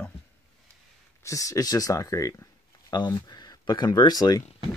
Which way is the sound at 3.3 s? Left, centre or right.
Left.